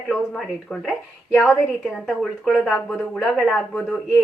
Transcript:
Close ಮಾಡಿ ಇಟ್ಕೊಂಡ್ರೆ ಯಾವುದೇ ರೀತಿಯಾದಂಥ ಉಳ್ಕೊಳ್ಳೋದಾಗ್ಬೋದು, ಹುಳಗಳಾಗ್ಬೋದು.